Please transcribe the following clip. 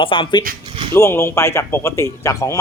ฟาร์มฟิตร่วงลงไปจากปกติจากของ